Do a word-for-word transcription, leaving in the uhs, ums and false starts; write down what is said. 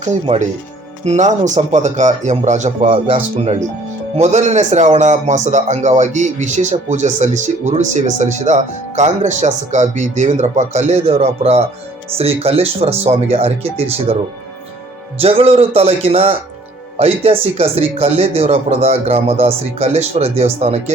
Subscribe ಮಾಡಿ. ನಾನು ಸಂಪಾದಕ ಎಂ ರಾಜಪ್ಪ ವ್ಯಾಸಕುಂಡಳ್ಳಿ. ಮೊದಲನೇ ಶ್ರಾವಣ ಮಾಸದ ಅಂಗವಾಗಿ ವಿಶೇಷ ಪೂಜೆ ಸಲ್ಲಿಸಿ ಉರುಳು ಸೇವೆ ಸಲ್ಲಿಸಿದ ಕಾಂಗ್ರೆಸ್ ಶಾಸಕ ಬಿ ದೇವೇಂದ್ರಪ್ಪ ಕಲ್ಲೇದೇವರಪುರ ಶ್ರೀ ಕಲ್ಲೇಶ್ವರ ಸ್ವಾಮಿಗೆ ಹರಕೆ ತೀರಿಸಿದರು. ಜಗಳೂರು ತಾಲೂಕಿನ ಐತಿಹಾಸಿಕ ಶ್ರೀ ಕಲ್ಲೇದೇವರಪುರದ ಗ್ರಾಮದ ಶ್ರೀ ಕಲ್ಲೇಶ್ವರ ದೇವಸ್ಥಾನಕ್ಕೆ.